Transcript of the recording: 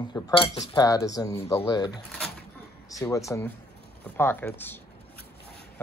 Your practice pad is in the lid. See what's in the pockets.